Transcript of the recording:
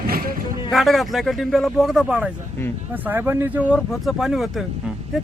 घाट घातलाय का डिंब्याला बोगदा पाडायचा. पण साहेबांनी जे ओव्हरफ्लोचं पाणी होतं ते.